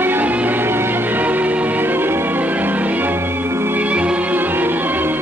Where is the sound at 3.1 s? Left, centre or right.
Right.